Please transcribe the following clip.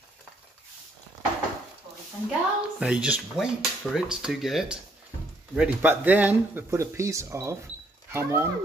Boys and girls. Now you just wait for it to get ready. But then we put a piece of jamon.